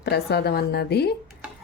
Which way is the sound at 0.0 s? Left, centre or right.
Left.